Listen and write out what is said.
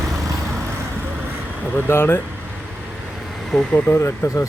അപ്പോൾ ഇതാണ് പൂക്കോട്ടൂർ രക്തസാക്ഷി.